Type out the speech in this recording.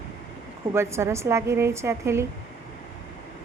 ખૂબ જ સરસ લાગી રહી છે આ થેલી.